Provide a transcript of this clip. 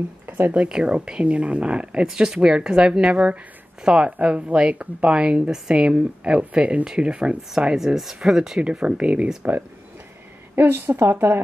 Because I'd like your opinion on that. It's just weird because I've never thought of like buying the same outfit in two different sizes for the two different babies, but it was just a thought that